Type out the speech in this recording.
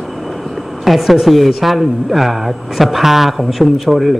Association สภาของชุมชนหรือ